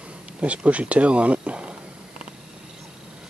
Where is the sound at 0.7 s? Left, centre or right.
Right.